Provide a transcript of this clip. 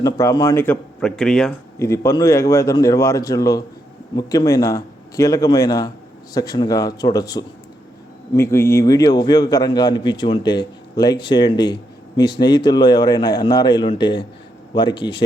ప్రామాణిక ప్రక్రియ. ఇది పన్ను ఎగవేతను నివారించడంలో ముఖ్యమైన కీలకమైన సెక్షన్గా చూడొచ్చు. మీకు ఈ వీడియో ఉపయోగకరంగా అనిపించి ఉంటే లైక్ చేయండి. మీ స్నేహితుల్లో ఎవరైనా ఎన్ఆర్ఐలు ఉంటే వారికి.